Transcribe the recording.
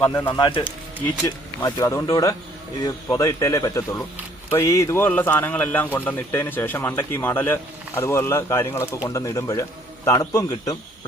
വന്ന് നന്നായിട്ട് ഈച്ച് മാറ്റും. അതുകൊണ്ടുകൂടെ ഇത് പൊത ഇട്ടേലേ പറ്റത്തുള്ളൂ. അപ്പോൾ ഈ ഇതുപോലുള്ള സാധനങ്ങളെല്ലാം കൊണ്ടുവന്ന് ഇട്ടതിന് ശേഷം മണ്ടയ്ക്ക് ഈ മടല് അതുപോലുള്ള കാര്യങ്ങളൊക്കെ കൊണ്ടുവന്ന് ഇടുമ്പോൾ തണുപ്പും കിട്ടും.